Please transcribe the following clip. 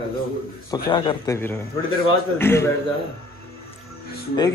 तो क्या करते फिर? थोड़ी देर बाद चल दियो, बैठ जा। एक।